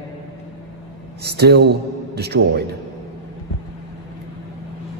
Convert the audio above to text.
Still destroyed.